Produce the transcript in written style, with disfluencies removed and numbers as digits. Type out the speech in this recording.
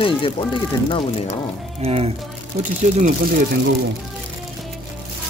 이제 번데기 됐나 보네요. 예, 꽃이 씌워진 건 번데기가 된 거고.